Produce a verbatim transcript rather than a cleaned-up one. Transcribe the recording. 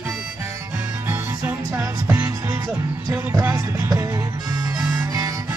Sometimes peace leaves a terrible price to be paid.